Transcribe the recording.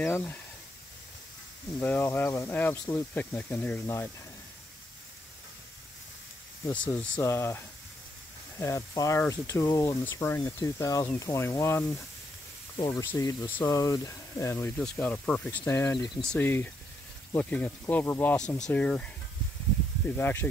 In. They'll have an absolute picnic in here tonight. This is had fire as a tool in the spring of 2021. Clover seed was sowed, and we've just got a perfect stand. You can see, looking at the clover blossoms here, we've actually